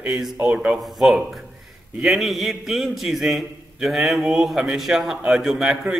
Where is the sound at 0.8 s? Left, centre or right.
Centre.